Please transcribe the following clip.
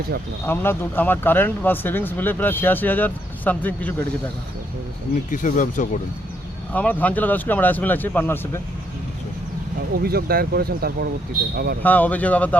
আপনার? আমার কারেন্ট বা সেভিংস মিলে প্রায় 86,000 সামথিং কিছু কেটেছে টাকা। আপনি কিসের ব্যবসা করেন? আমরা ধান চালা ব্যবসা করি, আমার রাইস মিল আছে পার্টনারশিপে। অভিযোগ দায়ের করেছেন তার পরবর্তীতে আবার? হ্যাঁ, অভিযোগ আবার।